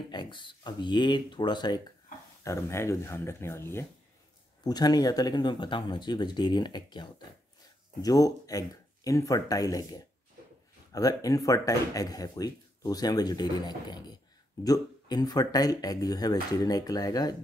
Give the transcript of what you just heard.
Eggs, अब ये थोड़ा सा एक टर्म है जो ध्यान रखने वाली है, पूछा नहीं जाता लेकिन तुम्हें पता होना चाहिए वेजिटेरियन एग क्या होता है। जो egg infertile egg है, अगर इनफर्टाइल एग है कोई तो उसे हम वेजिटेरियन एग कहेंगे। जो इनफर्टाइल एग जो है वेजिटेरियन एग कहलाएगा।